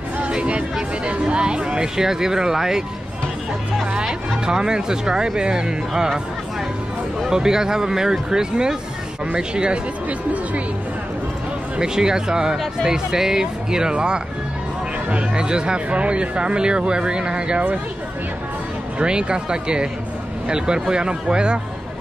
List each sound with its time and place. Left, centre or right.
0.2 s a sound: right
1.3 s speech: right
4.5 s speech: centre
7.2 s speech: centre
10.0 s speech: right
11.8 s speech: centre
15.3 s speech: right
18.9 s speech: right